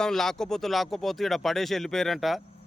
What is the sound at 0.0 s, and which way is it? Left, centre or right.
Speech, centre.